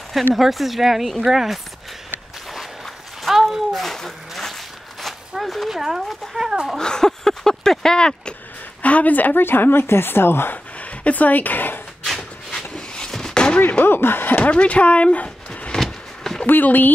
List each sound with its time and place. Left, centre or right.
0.3 s speech: centre
2.5 s walk: centre
3.7 s a sound: centre
5.3 s speech: centre
6.8 s speech: centre
8.8 s speech: left
10.5 s a sound: left
12.2 s a sound: centre
13.6 s speech: left
13.8 s speech: left
14.3 s speech: left
16.4 s speech: left